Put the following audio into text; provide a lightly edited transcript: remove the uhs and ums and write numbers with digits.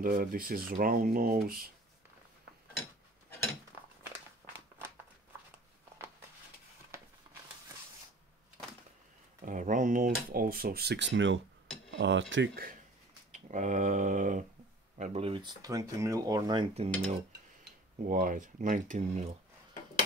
This is round nose. Round nose, also 6 mil thick. I believe it's 20 mil or 19 mil wide, 19 mil.